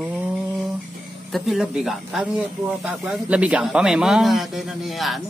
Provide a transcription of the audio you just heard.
Oh. Tapi lebih gampang ya, buah pakuan. Lebih gampang memang. Dena ni anu.